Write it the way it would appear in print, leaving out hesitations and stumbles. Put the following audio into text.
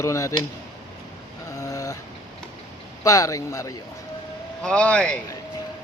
Natin. Paring Mario. Hoy!